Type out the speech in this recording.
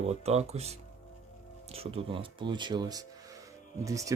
Отак ось. Що тут у нас вийшло? 200.